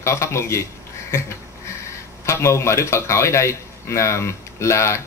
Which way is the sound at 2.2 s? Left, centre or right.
Left.